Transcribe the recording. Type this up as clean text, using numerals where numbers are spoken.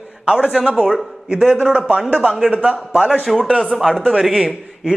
അവിടെ ചെന്നപ്പോൾ ഇദ്ദേഹത്തിനോട് പണ്ട് പങ്കെടുത്ത പല ഷൂട്ടേഴ്സും അടുത്ത് വരികയും ഈ